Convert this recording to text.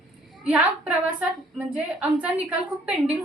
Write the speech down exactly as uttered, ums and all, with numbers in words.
या प्रवासात म्हणजे आमचा निकाल खूप पेंडिंग.